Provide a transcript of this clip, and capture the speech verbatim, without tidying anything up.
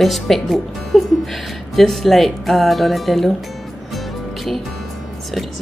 Respect book. Just like uh, Donatello. Okay, so this.